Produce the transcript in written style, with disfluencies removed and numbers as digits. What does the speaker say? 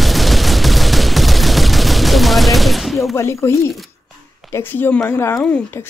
तो मार रहा है टैक्सी जॉब वाले को ही। टैक्सी जॉब मांग रहा हूँ, टैक्सी।